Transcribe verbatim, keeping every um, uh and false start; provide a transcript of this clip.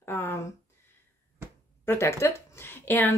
um, protected. And